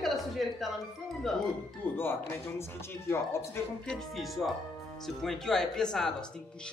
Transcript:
Aquela sujeira que tá lá no fundo, ó. Tudo, tudo, ó. Que nem tem um mosquitinho aqui, ó. Ó, pra você ver como que é difícil, ó. Você põe aqui, ó, é pesado, ó. Você tem que puxar.